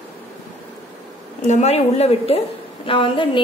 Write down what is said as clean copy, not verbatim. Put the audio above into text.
இந்த மாதிரி உள்ளே விட்டு நான் வந்து